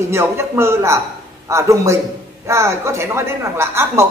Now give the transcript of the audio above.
Nhiều cái giấc mơ là rùng mình, có thể nói đến rằng là ác mộng.